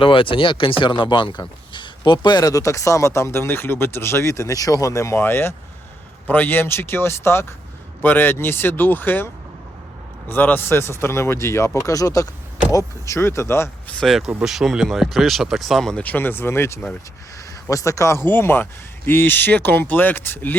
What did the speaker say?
Відкривається не як консервна банка. Попереду так само, там, де в них любить ржавіти, нічого немає. Проємчики ось так. Передні сідухи. Зараз все зі сторони водія покажу так. Оп, чуєте, да? Все як обезшумлено, і криша так само, нічого не звенить навіть. Ось така гума. І ще комплект.